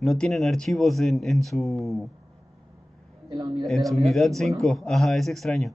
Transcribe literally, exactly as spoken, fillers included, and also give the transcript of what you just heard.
No tienen archivos en, en su En la unidad, de la unidad en su unidad cinco, ¿no? cinco. Ajá, es extraño.